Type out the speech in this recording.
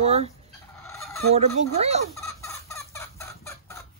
Portable grill.